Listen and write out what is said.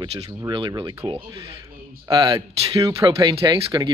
Which is really, really cool. Two propane tanks, going to give